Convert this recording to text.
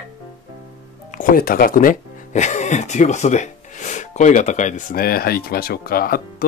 声高くね？ということで、声が高いですね。はい、行きましょうか。あと